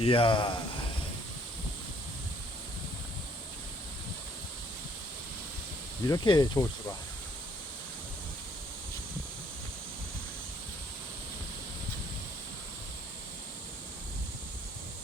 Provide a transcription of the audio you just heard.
이야, 이렇게 좋을 수가.